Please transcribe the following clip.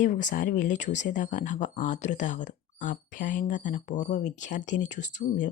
ఒకసారి వెళ్ళి చూసేదాకా నాకు ఆతృత ఆగదు. ఆప్యాయంగా తన పూర్వ విద్యార్థిని చూస్తూ.